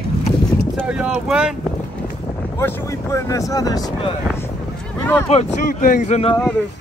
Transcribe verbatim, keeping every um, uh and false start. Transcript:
Tell y'all when. What should we put in this other spot? We're gonna put two things in the other.